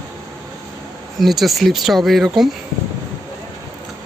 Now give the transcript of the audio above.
নিচে স্লিভসটা হবে এরকম।